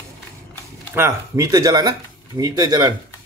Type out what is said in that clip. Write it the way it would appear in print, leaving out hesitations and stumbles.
Ah, meter jalan ah. Meter jalan.